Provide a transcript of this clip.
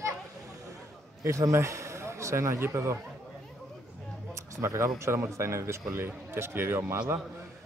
Ήρθαμε σε ένα γήπεδο στη Μακρυγάβα που ξέραμε ότι θα είναι δύσκολη και σκληρή ομάδα.